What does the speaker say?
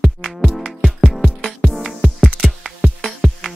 (no speech)